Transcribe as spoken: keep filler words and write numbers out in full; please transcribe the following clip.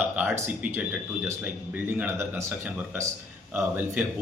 Cards ఇప్పించేటట్టు, just like Building and Other Construction Workers Welfare.